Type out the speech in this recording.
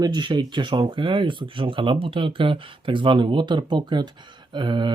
Dzisiaj kieszonkę, jest to kieszonka na butelkę, tak zwany water pocket.